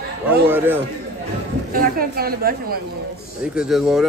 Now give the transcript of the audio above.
Why wore them? Cause I couldn't find the black and white ones. You could just wore them.